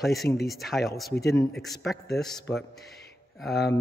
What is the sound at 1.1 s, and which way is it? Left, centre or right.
Speech, left.